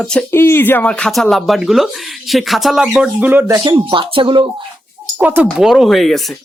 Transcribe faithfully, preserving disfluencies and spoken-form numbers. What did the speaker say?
হচ্ছে এই যে আমার খাঁচার লাভবার্ডগুলো, সেই খাঁচার লাভবার্ডগুলো দেখেন বাচ্চাগুলো কত বড় হয়ে গেছে।